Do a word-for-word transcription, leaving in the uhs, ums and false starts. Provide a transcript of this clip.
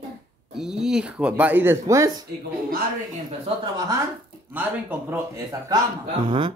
Hijo, va, ¿y después? Y como Marvin empezó a trabajar, Marvin compró esa cama. Ajá.